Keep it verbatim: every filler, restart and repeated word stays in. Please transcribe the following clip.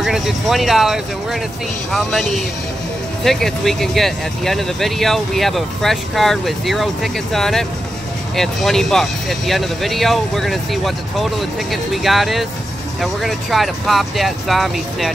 We're gonna do twenty dollars and we're gonna see how many tickets we can get at the end of the video. We have a fresh card with zero tickets on it and twenty bucks. At the end of the video, we're gonna see what the total of tickets we got is, and we're gonna try to pop that zombie snatch.